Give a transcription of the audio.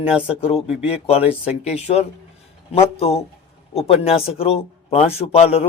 ಉಪನ್ಯಾಸಕರು, BBA college Sankeshwar ಮತ್ತು ಉಪನ್ಯಾಸಕರು, ಪ್ರಾಂಶುಪಾಲರು.